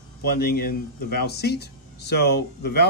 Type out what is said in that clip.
Blending in the valve seat. So the valve